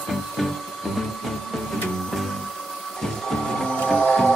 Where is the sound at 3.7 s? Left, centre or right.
Left.